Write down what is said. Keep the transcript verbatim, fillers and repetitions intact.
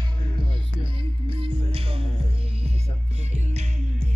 C'est ça.